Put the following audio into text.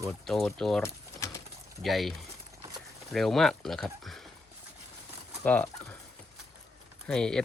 ตัวโตตัว ใหญ่ เร็วมากนะครับ ก็ ให้